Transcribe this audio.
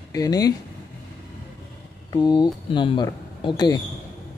Any two number. Okay.